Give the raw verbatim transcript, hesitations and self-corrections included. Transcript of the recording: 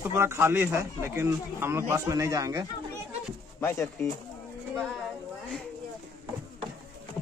तो पूरा खाली है, लेकिन हम लोग बस में नहीं जाएंगे। बाय चरकी।